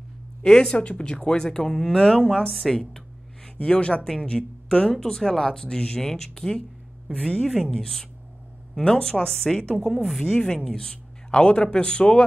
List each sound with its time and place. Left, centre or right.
0.4 s a woman's voice: centre
3.6 s a woman's voice: left